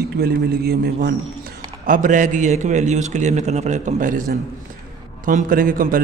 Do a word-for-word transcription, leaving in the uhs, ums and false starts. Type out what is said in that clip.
की वैल्यू मिल गई हमें वन। अब रह गई एक वैल्यू, उसके लिए हमें करना पड़ेगा कंपैरिजन। तो हम करेंगे कंपैरिजन।